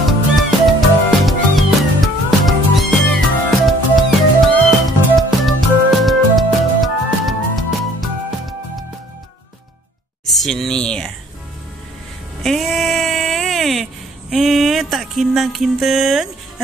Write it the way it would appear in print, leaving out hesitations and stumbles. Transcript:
Sini ya. Tak kintang-kinteng.